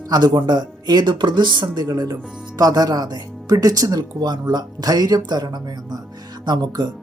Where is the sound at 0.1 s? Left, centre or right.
Right.